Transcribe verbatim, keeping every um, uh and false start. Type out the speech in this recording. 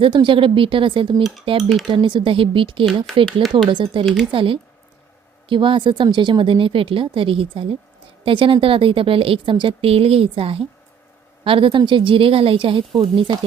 जर तुमच्याकडे बीटर असेल, तुम्ही त्या बीटरने सुद्धा हे बीट केलं, फेटलं थोडंसं तरीही चालेल किंवा असं चमच्याच्या मदतीने फेटलं तरीही चालेल. त्याच्यानंतर आता इथे आपल्याला एक चमचा तेल घ्यायचं आहे. अर्धा चमचा जिरे घालायचे आहेत फोडणीसाठी.